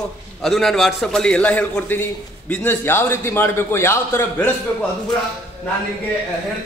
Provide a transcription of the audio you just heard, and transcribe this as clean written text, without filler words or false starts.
ಅದು ನಾನು ವಾಟ್ಸಪ್ಪಲ್ಲಿ ಎಲ್ಲ ಹೇಳ್ಕೊಡ್ತೀನಿ. ಬಿಸ್ನೆಸ್ ಯಾವ ರೀತಿ ಮಾಡಬೇಕು, ಯಾವ ಥರ ಬೆಳೆಸಬೇಕು, ಅದು ಕೂಡ ನಾನು ನಿಮಗೆ ಹೇಳ್ತೀನಿ.